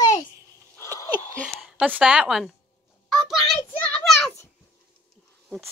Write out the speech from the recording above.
What's that one? A Brontosaurus. It's